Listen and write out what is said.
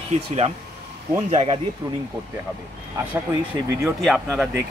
দেখিয়েছিলাম কোন জায়গা দিয়ে প্রুনিং করতে হবে। আশা করি সেই ভিডিওটি আপনারা দেখে।